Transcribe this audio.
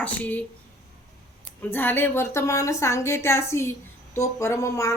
झाले वर्तमान सांगे त्यासी, तो परममान.